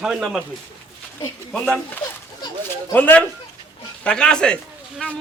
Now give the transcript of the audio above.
স্বামীর নাম্বার কই? ফোন দেন, ফোন দেন। টাকা আছে?